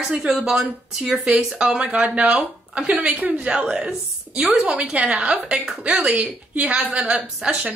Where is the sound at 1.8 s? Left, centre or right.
Right.